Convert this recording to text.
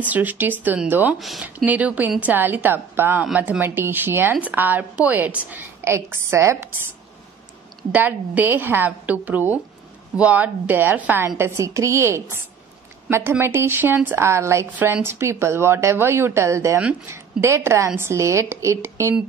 సృష్టిస్తుందో నిరూపించాలి తప్ప. Mathematicians are poets except that they have to prove what their fantasy creates. Mathematicians are like French people. Whatever you tell them, they translate it.